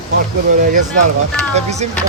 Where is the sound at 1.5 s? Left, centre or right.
Centre.